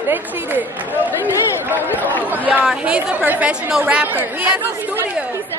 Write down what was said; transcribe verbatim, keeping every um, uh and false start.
They cheated. They did. Y'all, he's a professional rapper. He has a studio.